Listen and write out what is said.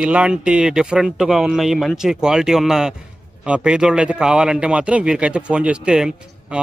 ఇలాంటి డిఫరెంట్గా ఉన్నాయి మంచి క్వాలిటీ ఉన్న పేదోళ్ళు అయితే కావాలంటే మాత్రం వీరికైతే ఫోన్ చేస్తే.